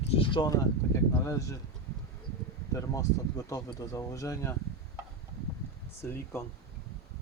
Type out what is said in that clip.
Czyszczone tak jak należy. Termostat gotowy do założenia. Silikon.